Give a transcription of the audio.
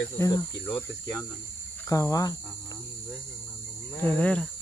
Esos sopilotes que andan. Cabal. Ajá. De veras.